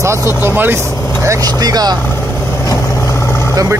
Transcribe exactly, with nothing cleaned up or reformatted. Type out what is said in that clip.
सात सौ चौवालीस एक्स टी का कंप्यूटर।